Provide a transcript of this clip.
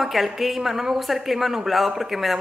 Que al clima, no me gusta el clima nublado porque me da